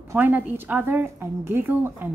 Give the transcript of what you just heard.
Point at each other and giggle and